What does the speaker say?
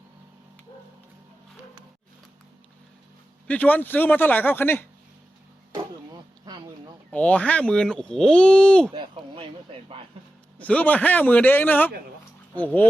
พี่ชวนซื้อมาเท่าไหร่ครับคันนี้ ซื้อมา50,000เนาะ อ๋อ50,000โอ้โห แต่ของไม่แสนไป ซื้อมา50,000เองนะครับ โอ้โห